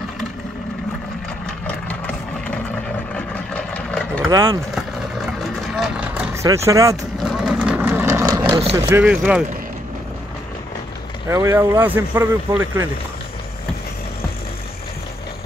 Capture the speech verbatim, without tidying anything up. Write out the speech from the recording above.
Dobar dan. Srećan rad. Da se živi i zdravi. Evo ja ulazim prvi u polikliniku.